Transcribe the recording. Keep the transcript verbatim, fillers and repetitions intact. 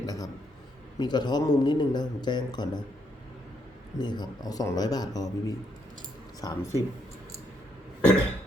นะครับ มีกระท้อมุมนิดนึงนะผมแจ้งก่อนนะ นี่ครับ เอาสองร้อยบาทพอพี่พี่ สามสิบ